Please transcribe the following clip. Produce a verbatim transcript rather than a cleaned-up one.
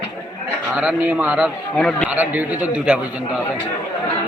আর নিয়ম আর আর ডিউটি তো দুটা পর্যন্ত আছে।